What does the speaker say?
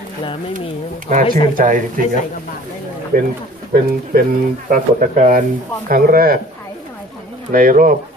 เหรอไม่มีใช่ไหม น่าชื่นใจจริงๆครับ เป็นปรากฏการณ์ครั้งแรก ในรอบ